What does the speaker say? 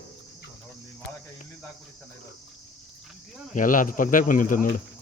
ಎಲ್ಲ ಅದು ಪಕ್ಕದಾಗ ಬಂದು ನಿಂತದ ನೋಡು.